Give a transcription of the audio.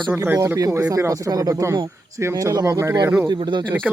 రైతులకు ఏపీ రాష్ట్ర ప్రభుత్వం సీఎం చంద్రబాబు నాయుడు గారు ఎన్నికల.